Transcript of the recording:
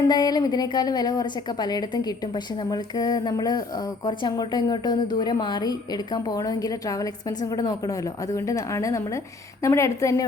എന്തായാലും ഇതിനേക്കാളും വില കുറച്ചൊക്കെ പലയിടത്തും കിട്ടും. പക്ഷേ നമ്മൾ കുറച്ച് അങ്ങോട്ടോ ഇങ്ങോട്ടോ ഒന്ന് ദൂരെ മാറി എടുക്കാൻ പോകണമെങ്കിൽ ട്രാവൽ എക്സ്പെൻസും കൂടെ നോക്കണമല്ലോ. അതുകൊണ്ട് ആണ് നമ്മൾ നമ്മുടെ അടുത്ത് തന്നെ.